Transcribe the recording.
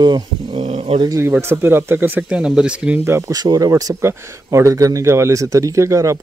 Order के लिए WhatsApp पे रब्ता कर सकते हैं। नंबर स्क्रीन पे आपको शो हो रहा है व्हाट्सएप का। ऑर्डर करने के हवाले से तरीक़ेकार आप।